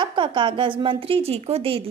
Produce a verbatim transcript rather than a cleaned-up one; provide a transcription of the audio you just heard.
का कागज मंत्री जी को दे दिया।